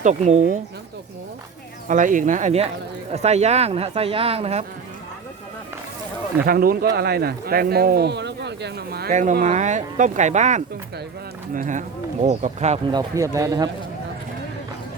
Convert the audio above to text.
ตกหมู น้ำตกหมู อะไรอีกนะอันเนี้ยไส้ย่างนะฮะไส้ย่างนะครับ เนี่ยทางนู้นก็อะไรนะแตงโม แล้วก็แกงหน่อไม้ แกงหน่อไม้ต้มไก่บ้าน ต้มไก่บ้าน นะฮะโอ้กับข้าวของเราเพียบแล้วนะครับ